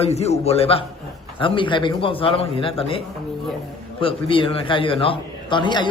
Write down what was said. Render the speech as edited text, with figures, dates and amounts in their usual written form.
เราอยู่ที่อุบลเลยป่ะ แล้วมีใครเป็นผู้ป้องซ้อมแล้วบ้างอยู่นะตอนนี้ ก็มีเยอะครับ เพื่อพี่ๆในค่ายเยอะเนาะ ตอนนี้อายุ